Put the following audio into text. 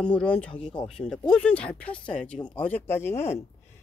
아무런 저기가 없습니다. 꽃은 잘 폈어요. 지금 어제까지는.